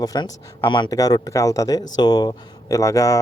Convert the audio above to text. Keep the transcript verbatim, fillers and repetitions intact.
Friends, ఆ మంటగా రొట్టె కాలుతుంది. సో ఇలాగా.